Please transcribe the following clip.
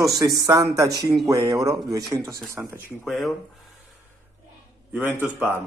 265 euro, 265 euro. Juventus Parma.